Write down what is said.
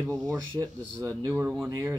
Naval warship. This is a newer one here.